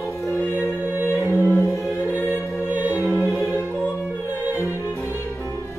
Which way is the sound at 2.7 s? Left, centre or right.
Right.